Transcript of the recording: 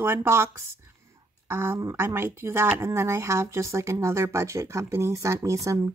Unbox. I might do that. And then I have just like another budget company sent me some